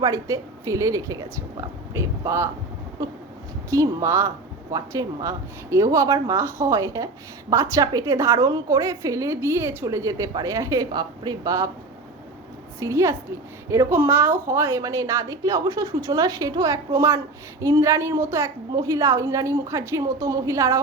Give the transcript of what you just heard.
বাড়িতে ফেলে রেখে গেছে। বাপরে বাপ, কি মা, what a মা! এও আবার মা হয়? হ্যাঁ, বাচ্চা পেটে ধারণ করে ফেলে দিয়ে চলে যেতে পারে। আরে বাপরে বাপ, সিরিয়াসলি এরকম মাও হয়? মানে না দেখলে অবশ্য সূচনা শেঠও এক প্রমাণ, ইন্দ্রাণীর মতো এক মহিলা, ইন্দ্রাণী মুখার্জির মতো মহিলারাও।